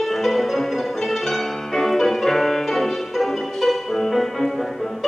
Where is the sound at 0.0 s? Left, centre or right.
Centre.